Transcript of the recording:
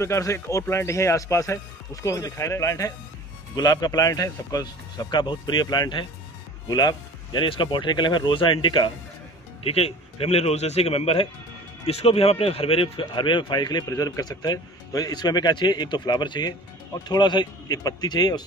प्रकार से एक और प्लांट है आसपास है, उसको हम दिखा रहे हैं। प्लांट है गुलाब का प्लांट है, सबका बहुत प्रिय प्लांट है गुलाब, यानी इसका बॉटनिकल नेम है रोजा इंडिका, ठीक है, फैमिली रोजेसी का मेंबर है। इसको भी हम अपने हर्बेरियम फाइल के लिए प्रिजर्व कर सकते हैं। तो इसमें हमें क्या चाहिए, एक तो फ्लावर चाहिए और थोड़ा सा एक पत्ती चाहिए।